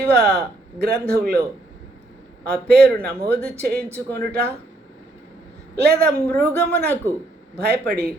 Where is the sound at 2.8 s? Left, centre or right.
Right.